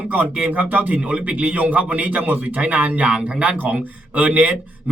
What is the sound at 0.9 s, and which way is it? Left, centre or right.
A man's voice, right.